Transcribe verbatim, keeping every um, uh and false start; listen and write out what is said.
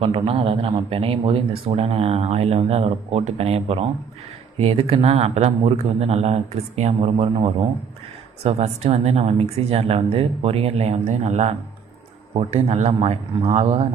பண்ணுறோன்னா, அதாவது நம்ம பிணையும் போது இந்த சூடான ஆயிலை வந்து அதோட போட்டு பிணைய போகிறோம். இது எதுக்குன்னா அப்போ தான் முறுக்கு வந்து நல்லா கிறிஸ்பியாக மொறுமொறுன்னு வரும். ஸோ ஃபஸ்ட்டு வந்து நம்ம மிக்ஸி ஜாரில் வந்து பொரியல்லையை வந்து நல்லா போட்டு நல்லா மா மாவாக.